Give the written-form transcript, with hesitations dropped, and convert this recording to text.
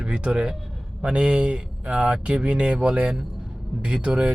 ভিতরে, মানে কেবিনে বলেন, ভিতরে।